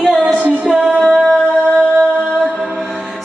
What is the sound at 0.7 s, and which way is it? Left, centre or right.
Music, centre.